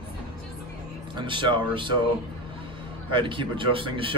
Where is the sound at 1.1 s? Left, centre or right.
Centre.